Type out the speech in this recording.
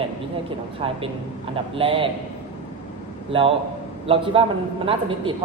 วิทยาเขตหนองคายเป็นอันดับแรก แล้วเราคิดว่ามันน่าจะไม่ติดเพราะ